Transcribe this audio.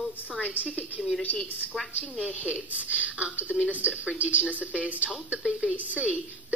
Scientific community scratching their heads after the Minister for Indigenous Affairs told the BBC.